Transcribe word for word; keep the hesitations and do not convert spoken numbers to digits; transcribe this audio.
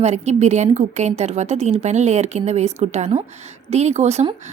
వరకు బిర్యానీ కుక్ అయిన తర్వాత దీనిపైన లేయర్ కింద వేసుకుంటాను. దీనికోసం.